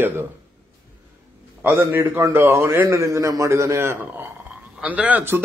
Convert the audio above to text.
ಅದು. ಅದನ್ನ ಹಿಡ್ಕೊಂಡು ಅವನ ಹೆಣ್ಣು ನಿಂದನೆ ಮಾಡಿದಾನೆ ಅಂದ್ರೆ.